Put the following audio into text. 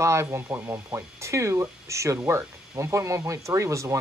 1.1.2 should work. 1.1.3 was the one